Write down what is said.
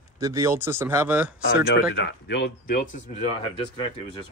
Did the old system have a surge protector? No, it did not. The old system did not have disconnect. It was just